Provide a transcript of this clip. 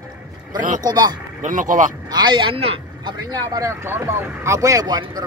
Bir ni koba. Bir ni koba. Ai anna. Abri nya bare tor ba. Aboye bon.